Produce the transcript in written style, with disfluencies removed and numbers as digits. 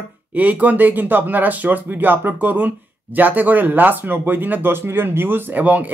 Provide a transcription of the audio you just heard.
এইখান থেকে কিন্তু আপনারা shorts video upload করুন, যাতে করে লাস্ট 90 দিনে 10 মিলিয়ন ভিউজ এবং